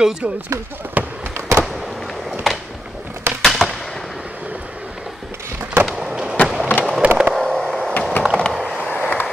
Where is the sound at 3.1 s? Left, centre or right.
Right.